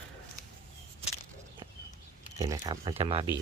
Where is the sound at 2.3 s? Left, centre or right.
Centre.